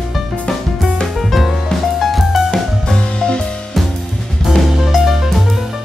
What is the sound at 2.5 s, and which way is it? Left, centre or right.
Music, left.